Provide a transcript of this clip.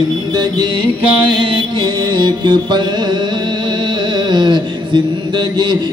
जिंदगी का एक एक पल, जिंदगी।